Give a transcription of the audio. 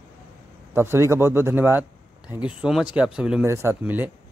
तो आप सभी का बहुत बहुत धन्यवाद, thank you so much कि आप सभी लोग मेरे साथ मिले।